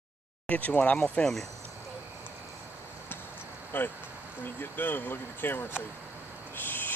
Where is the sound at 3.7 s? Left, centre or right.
Left.